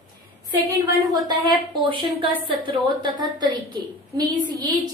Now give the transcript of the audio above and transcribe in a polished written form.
Second one होता है पोषण का स्रोत तथा तरीके। मीन्स ये